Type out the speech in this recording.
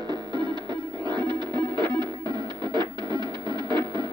(no speech)